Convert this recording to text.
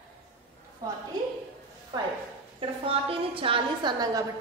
45. ఇక్కడ 40ని చాలీస్ అన్నాం కాబట్టి.